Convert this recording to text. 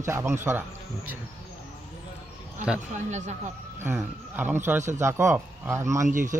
আবাংছড়া। আচ্ছা। হ্যাঁ, আবাংছড়া হচ্ছে জাকব আর মানজি হচ্ছে।